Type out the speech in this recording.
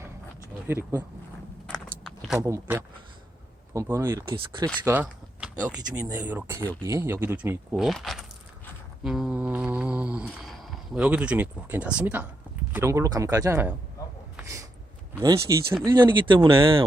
저 휠 있고요. 범퍼 한번 볼게요. 범퍼는 이렇게 스크래치가 여기 좀 있네요. 이렇게 여기도 좀 있고, 뭐 여기도 좀 있고 괜찮습니다. 이런 걸로 감가하지 않아요. 연식이 2001년이기 때문에.